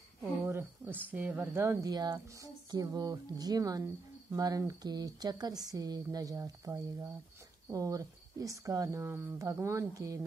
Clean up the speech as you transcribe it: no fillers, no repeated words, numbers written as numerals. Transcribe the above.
और उससे वरदान दिया कि वो जीवन मरण के चक्कर से निजात पाएगा और इसका नाम भगवान के।